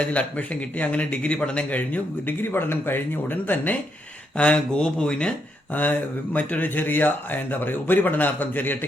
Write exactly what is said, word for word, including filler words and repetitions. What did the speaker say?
Admission കിട്ടി. അങ്ങനെ degree പഠനം കഴിഞ്ഞു. ഡിഗ്രി പഠനം കഴിഞ്ഞ ഉടൻ തന്നെ ആ, ഗോപുവിന് ആ, മറ്റൊരു ചെറിയ, എന്താ പറയുക, ഉപരിപഠനാർത്ഥം ചെറിയ.